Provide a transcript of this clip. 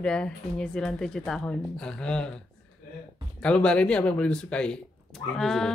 Udah di New Zealand 7 tahun. Aha. Kalau Mbak Reni apa yang paling disukai di New Zealand?